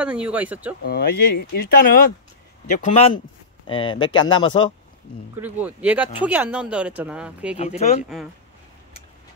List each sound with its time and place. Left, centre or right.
0.0 s speech: centre
0.8 s speech: left
2.8 s speech: left
5.4 s speech: centre